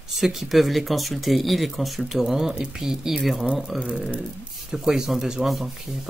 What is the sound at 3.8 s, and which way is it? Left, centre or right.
Speech, centre.